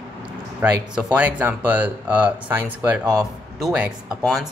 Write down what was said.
Right, so for example, sine square of 2x upon